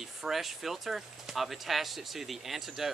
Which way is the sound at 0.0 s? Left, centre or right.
Centre.